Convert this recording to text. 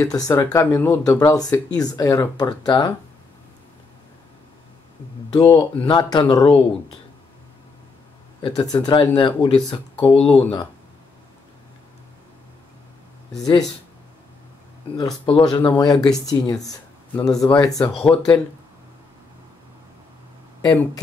Где-то 40 минут добрался из аэропорта до Натан Роуд. Это центральная улица Коулуна. Здесь расположена моя гостиница. Она называется Hotel MK.